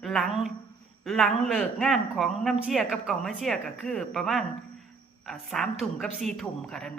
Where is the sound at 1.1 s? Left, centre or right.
Centre.